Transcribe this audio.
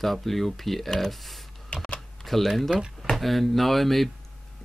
WPF calendar, and now I may